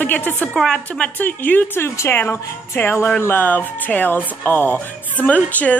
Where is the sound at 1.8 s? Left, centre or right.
Left.